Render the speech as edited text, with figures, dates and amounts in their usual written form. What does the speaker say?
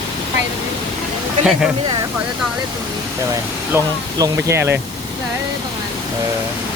ไปตรงนี้ก็เล่นตรงนี้แหละขอจะจองเล่นตรงนี้ ใช่ไหมลงไปแช่เลย แต่เล่นตรงนั้น เออ